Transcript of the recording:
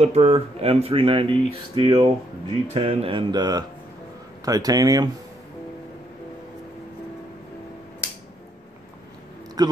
Flipper, M390 steel, G10, and titanium. Good.